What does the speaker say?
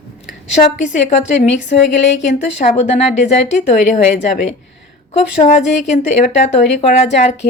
সব কিছু একত্রে মিক্স হয়ে গেলেই কিন্তু সাবুদানার ডেজার্টটি তৈরি হয়ে যাবে। খুব সহজেই কিন্তু এটা তৈরি করা যায় আর।